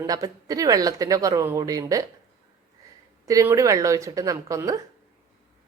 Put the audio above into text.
അപ്പോൾ ഇത്തിരി വെള്ളത്തിന്റെ കുറവും കൂടിയുണ്ട്. ഇത്തിരിയും കൂടി വെള്ളം ഒഴിച്ചിട്ട് നമുക്കൊന്ന്